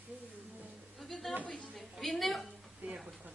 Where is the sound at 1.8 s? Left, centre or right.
Centre.